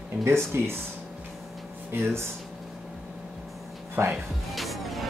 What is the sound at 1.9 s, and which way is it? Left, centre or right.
Speech, right.